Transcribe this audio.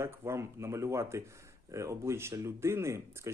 Як вам намалювати обличчя людини, скажімо,